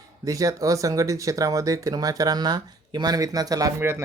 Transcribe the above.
देशात असंघटित क्षेत्रामध्ये कर्मचाऱ्यांना किमान वेतनाचा लाभ मिळत नाही.